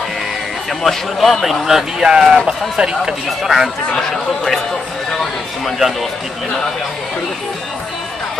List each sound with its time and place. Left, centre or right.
0.8 s speech: centre
3.4 s speech: centre
3.9 s speech: centre